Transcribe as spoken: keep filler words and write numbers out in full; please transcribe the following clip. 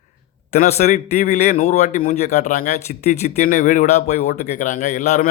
தினசரி டிவிலே நூறு வாட்டி மூஞ்சியை காட்டுறாங்க. சித்தி சித்தின்னு வீடு வீடாக போய் ஓட்டு கேட்குறாங்க. எல்லாருமே.